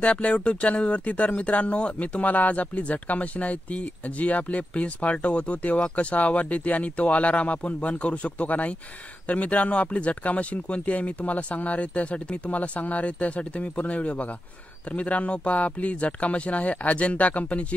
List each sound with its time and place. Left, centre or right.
0.0 s speech: left